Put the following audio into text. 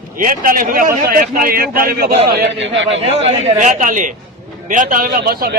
41 રૂપિયા 241, 41 રૂપિયા 241, 42, 42 રૂપિયા 200.